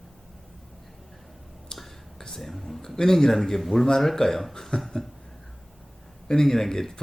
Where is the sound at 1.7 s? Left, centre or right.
Centre.